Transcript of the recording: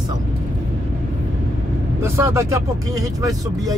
Pessoal, daqui a pouquinho a gente vai subir aí.